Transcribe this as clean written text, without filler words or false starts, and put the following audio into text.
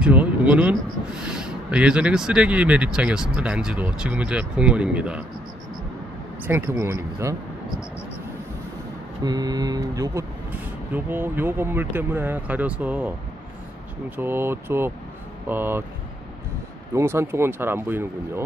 요거는 예전에 그 쓰레기 매립장이었습니다. 난지도. 지금은 이제 공원입니다. 생태공원입니다. 요 건물 때문에 가려서 지금 저쪽 용산 쪽은 잘 안 보이는군요.